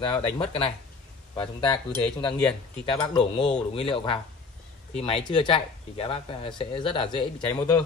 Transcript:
Ta đánh mất cái này và chúng ta cứ thế chúng ta nghiền. Khi các bác đổ ngô, đổ nguyên liệu vào, khi máy chưa chạy thì các bác sẽ rất là dễ bị cháy motor.